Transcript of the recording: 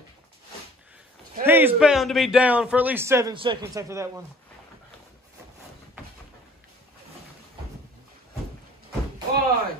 He's bound to be down for at least 7 seconds after that one. 1.